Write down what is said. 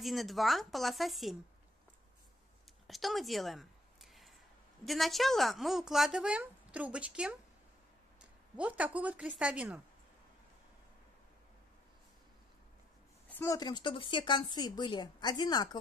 1,2, полоса 7. Что мы делаем? Для начала мы укладываем трубочки вот в такую вот крестовину. Смотрим, чтобы все концы были одинаковые.